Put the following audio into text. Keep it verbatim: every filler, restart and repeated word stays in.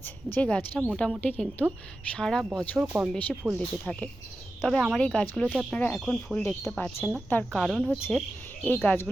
যে গাছটা মোটামুটি কিন্তু সারা বছর কম বেশি ফুল দিতে থাকে। তবে আমার এই গাছগুলোতে আপনারা এখন ফুল দেখতে পাচ্ছেন না, তার কারণ হচ্ছে এই গাছগুলো।